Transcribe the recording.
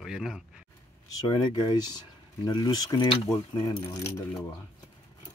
So, yan lang. So, yun guys, na-loose ko na yung bolt na yan, no? Yung dalawa.